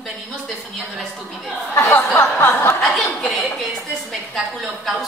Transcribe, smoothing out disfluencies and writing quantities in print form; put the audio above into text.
Venimos definiendo la estupidez. ¿Alguien cree que este espectáculo causa